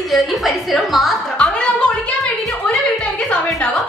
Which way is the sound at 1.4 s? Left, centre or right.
Centre.